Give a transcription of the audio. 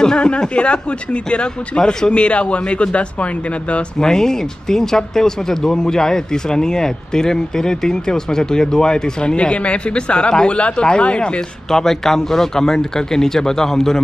ना ना, तेरा कुछ नहीं, तेरा कुछ नहीं, मेरा हुआ, मेरे को 10 पॉइंट देना, 10 पॉइंट। नहीं, 3 शब्द थे उसमें से 2 मुझे आए, तीसरा नहीं है। तेरे 3 थे उसमें से तुझे 2 आए, तीसरा नहीं है। लेकिन मैंने फिर भी सारा बोला तो था एटलीस्ट। तो आप एक काम करो, कमेंट करके नीचे बताओ हम दोनों।